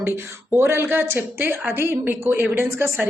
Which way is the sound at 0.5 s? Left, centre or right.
Right.